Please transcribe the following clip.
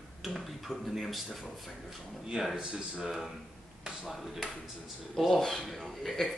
Don't be putting the name Stiff Little Fingers on it. Yeah, it is slightly different, isn't it? Oh, You know.